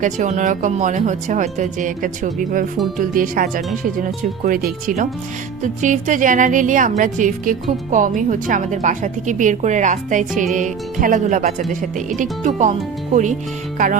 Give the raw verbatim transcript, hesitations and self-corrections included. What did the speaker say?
কাছে অন্যরকম মনে হচ্ছে হয়তো যে একটা ছবি বা ফুল টুল দিয়ে সাজানো, সেজন্য চুপ করে দেখছিল। তো ত্রিভ তো জেনারেলি আমরা ত্রিভকে খুব কমই হচ্ছে আমাদের বাসা থেকে বের করে রাস্তায় ছেড়ে খেলাধুলা বাচ্চাদের সাথে, এটা একটু কম করি, কারণ।